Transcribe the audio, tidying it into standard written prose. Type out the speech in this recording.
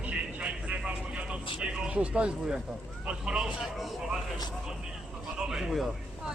Księcia Józefa Poniatowskiego. Tu stań z wujem tam. Podchorąży był bohater nocy listopadowej. Wuja.